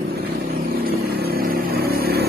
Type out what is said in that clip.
(no speech)